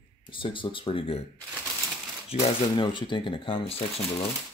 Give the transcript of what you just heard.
The 6 looks pretty good. You guys let me know what you think in the comment section below.